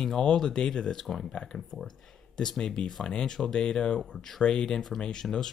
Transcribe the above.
All the data that's going back and forth. This may be financial data or trade information, those